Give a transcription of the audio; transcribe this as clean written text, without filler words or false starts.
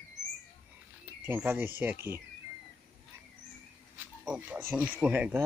Tentar descer aqui. Opa, se eu não escorregar.